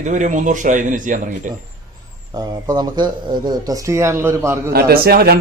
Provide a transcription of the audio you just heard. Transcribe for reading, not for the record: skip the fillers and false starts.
ഇതൊരു 3 വർഷമായി ഇതിന് ചെയ്യാൻ തുടങ്ങിയിട്ട്. അപ്പോൾ നമുക്ക് ഇത് ടെസ്റ്റ് ചെയ്യാനുള്ള ഒരു മാർഗം ടെസ്റ്റ് ചെയ്യാൻ.